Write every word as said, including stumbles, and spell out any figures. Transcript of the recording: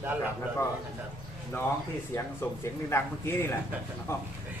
ด้านหลัง แล้วก็ เรานี้นะครับ น้องที่เสียงส่งเสียงดังๆเมื่อกี้นี่แหละน้อง